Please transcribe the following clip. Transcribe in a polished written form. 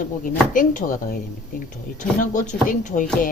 고기는 땡초가 넣어야 됩니다. 땡초. 이 청양고추 땡초 이게.